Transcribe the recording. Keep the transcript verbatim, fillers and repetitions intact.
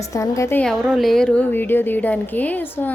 ప్రస్తుతానికైతే ఎవరో లేరు వీడియో తీయడానికి. సో.